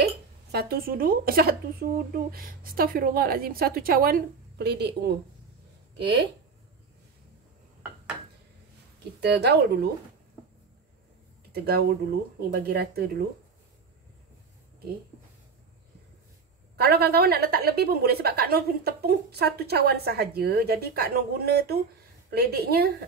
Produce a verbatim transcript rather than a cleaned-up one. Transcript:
Satu sudu, eh, satu sudu. Astaghfirullahalazim. Satu cawan keledek ungu. Okey. Kita gaul dulu. Kita gaul dulu. Ni bagi rata dulu. Okey. Kalau kawan-kawan nak letak lebih pun boleh, sebab Kak Noh pun tepung satu cawan sahaja. Jadi Kak Noh guna tu keledeknya.